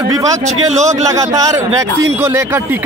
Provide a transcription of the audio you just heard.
विपक्ष के लोग लगातार वैक्सीन को लेकर, टीका।